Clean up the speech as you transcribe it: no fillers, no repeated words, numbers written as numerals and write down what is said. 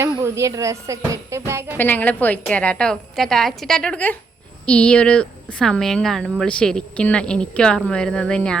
പുതിയ ഡ്രസ്സൊക്കെ ഇട്ട് ബാഗ്. അപ്പം ഞങ്ങൾ പോയിട്ട് വരാം കേട്ടോ. ടാറ്റാ, ടാറ്റ കൊടുക്ക്. ഈ ഒരു സമയം കാണുമ്പോൾ ശരിക്കും എനിക്ക് ഓർമ്മ വരുന്നത് ഞാൻ.